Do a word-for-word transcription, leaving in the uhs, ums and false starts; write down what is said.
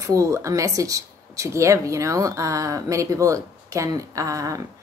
Full message to give, you know. Uh, many people can um,